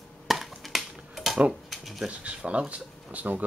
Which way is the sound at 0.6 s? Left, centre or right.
Centre.